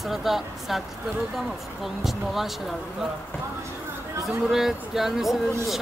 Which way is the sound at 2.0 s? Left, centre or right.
Centre.